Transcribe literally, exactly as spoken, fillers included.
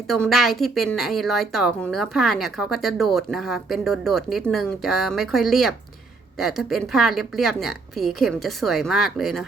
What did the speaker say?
ตรงได้ที่เป็นไอ้รอยต่อของเนื้อผ้าเนี่ยเขาก็จะโดดนะคะ เป็นโดดๆนิดนึงจะไม่ค่อยเรียบ แต่ถ้าเป็นผ้าเรียบๆเนี่ย ฝีเข็มจะสวยมากเลยนะ